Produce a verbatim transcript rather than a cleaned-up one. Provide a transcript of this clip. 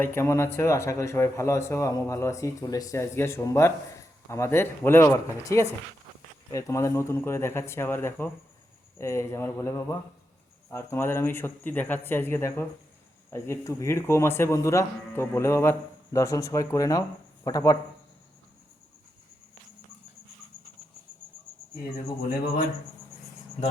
কেমন আছো? আশা করি সবাই ভালো আছো, আমিও ভালো আছি। চলে এসেছি আজকে সোমবার আমাদের ভোলে বাবার কাছে, ঠিক আছে? এ তোমাদের নতুন করে দেখাচ্ছি আবার, দেখো এই যে আমার ভোলে বাবা। আর তোমাদের আমি সত্যি দেখাচ্ছি আজকে, দেখো আজকে একটু ভিড় কম আছে বন্ধুরা, তো ভোলে বাবার দর্শন সবাই করে নাও ফটাফট। এই দেখো ভোলে বাবার।